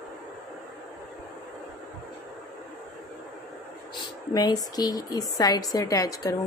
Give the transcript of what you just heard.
मैं इसकी इस साइड से अटैच करूँगी।